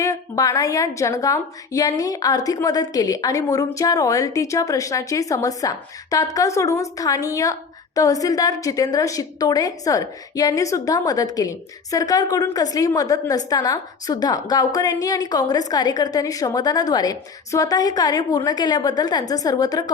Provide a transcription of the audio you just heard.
बाणाया जनगाम यांनी आर्थिक मदत केली आणि मुरुमच्या रॉयल्टीच्या प्रश्नाची समस्या तात्काळ सोडवून स्थानीय तहसीलदार जितेंद्र शिकतोडे सर यांनी सुद्धा मदत केली. सरकारकडून कसलीही मदत नसताना सुद्धा गावकऱ्यांनी आणि काँग्रेस कार्यकर्त्यांनी श्रमदानाद्वारे स्वतः हे कार्य पूर्ण केल्याबद्दल त्यांचं सर्वत्र.